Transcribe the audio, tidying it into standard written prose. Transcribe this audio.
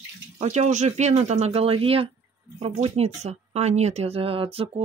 А у тебя уже пена-то на голове, работница. А, нет, я от закола.